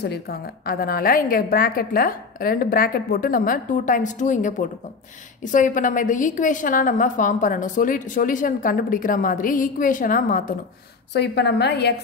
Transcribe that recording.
சொல்லியிருக்காங்க. அதனால் இங்கே ப்ராக்கெட்டில் ரெண்டு ப்ராக்கெட் போட்டு நம்ம 2 times 2 இங்கே போட்டிருக்கோம். ஸோ இப்போ நம்ம இதை ஈக்குவேஷனாக நம்ம ஃபார்ம் பண்ணணும். சொல்யூஷன் கண்டுபிடிக்கிற மாதிரி ஈக்குவேஷனாக மாற்றணும். ஸோ இப்போ நம்ம எக்ஸ்.